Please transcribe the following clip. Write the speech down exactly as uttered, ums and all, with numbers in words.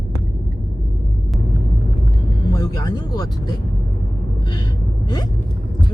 엄마, 여기 아닌 것 같은데? 에?